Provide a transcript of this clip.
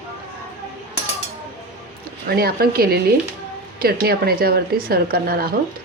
आणि आपण केलेली चटणी आपण याच्यावरती सर्व करणार आहोत.